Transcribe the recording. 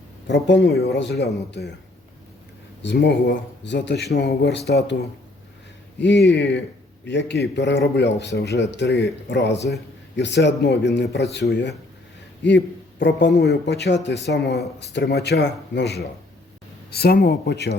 Пропоную розглянути з мого заточного верстату, і який перероблявся вже три рази, і все одно він не працює. І пропоную почати саме з тримача ножа. З самого початку.